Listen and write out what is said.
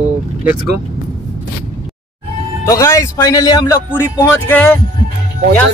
Let's go. तो guys finally हम लोग पुरी पहुंच गए। यहाँ।